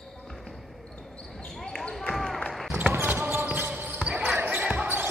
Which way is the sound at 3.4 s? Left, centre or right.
Right.